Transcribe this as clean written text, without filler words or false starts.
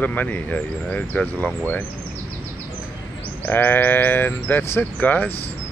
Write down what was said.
Of money here, you know, it goes a long way. And that's it, guys.